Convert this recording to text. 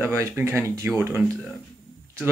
Aber ich bin kein Idiot und